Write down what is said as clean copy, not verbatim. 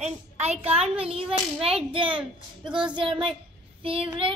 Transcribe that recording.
And I can't believe I met them because they are my favorite.